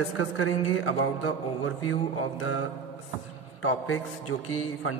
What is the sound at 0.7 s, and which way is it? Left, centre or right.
Speech, left.